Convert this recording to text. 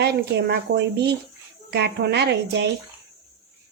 કે એમાં કોઈ બી ગાંઠો ના રહી જાય.